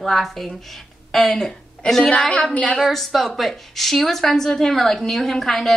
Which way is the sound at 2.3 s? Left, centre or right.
Left.